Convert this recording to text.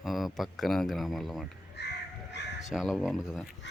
పక్కన గ్రామాలు అన్నమాట. చాలా బాగుంది కదా.